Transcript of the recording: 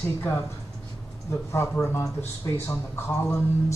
Take up the proper amount of space on the columns.